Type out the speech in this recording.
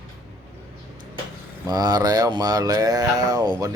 มาแล้ว มาแล้ว วัน